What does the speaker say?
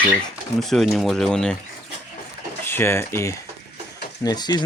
Ну, сьогодні, може, вони ще і не всі.